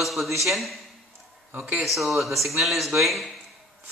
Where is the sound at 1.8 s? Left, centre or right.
Centre.